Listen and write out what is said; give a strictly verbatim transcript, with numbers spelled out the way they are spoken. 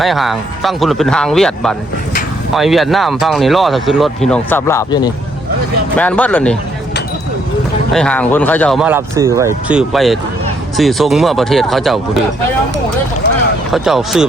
ให้ห่างฟังคุณเป็นห่างเวียดบัน หอยเวียดนามฟังนี่ล่อถ้าขึ้นรถพี่น้องซับลาบอยู่นี่ แมนเบิดแล้วนี่ ให้ห่างคนเขาเจ้ามารับซื้อไว้ซื้อไป ซื้อส่งเมื่อประเทศเขาเจ้าผู้ดี เขาเจ้าซื้อ